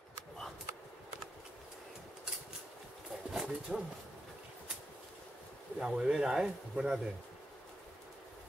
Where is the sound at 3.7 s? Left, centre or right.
Centre.